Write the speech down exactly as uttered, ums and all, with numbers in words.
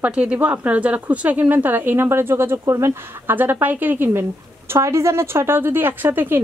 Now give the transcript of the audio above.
পাঠিয়ে দিব। আপনারা যারা খুচরা কিনবেন তারা এই নাম্বারে যোগাযোগ করবেন, আর যারা পাইকারি কিনবেন ছয় ডিজাইনের ছয়টাও যদি একসাথে কিনেন।